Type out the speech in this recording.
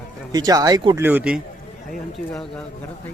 हिची आई कुठली होती? आई आमची घरात आहे.